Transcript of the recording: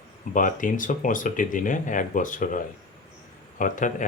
বা 365 দিনে এক বছর হয়। অর্থাৎ।